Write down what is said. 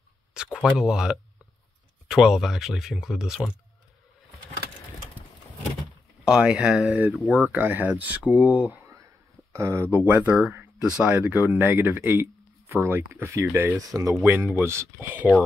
It's quite a lot. 12 actually, if you include this one. I had work, I had school, the weather decided to go -8 for like a few days, and the wind was horrible.